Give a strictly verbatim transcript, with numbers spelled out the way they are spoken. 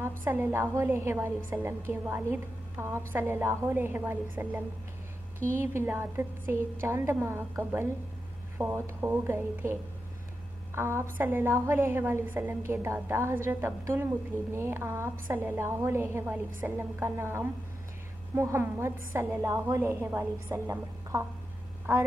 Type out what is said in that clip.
आप सल्लल्लाहु अलैहि वसल्लम के वालिद आप सल्लल्लाहु अलैहि वसल्लम की विलादत से चंद माह कबल फ़ौत हो गए थे। आप सल्लल्लाहु अलैहि वसल्लम के दादा हज़रत अब्दुल मुत्तलिब ने आप सल्लल्लाहु अलैहि वसल्लम का नाम मुहम्मद सल्लल्लाहु अलैहि वसल्लम रखा।